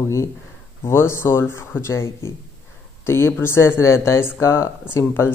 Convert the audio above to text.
होगी वो सॉल्व हो जाएगी। तो ये प्रोसेस रहता है इसका सिंपल।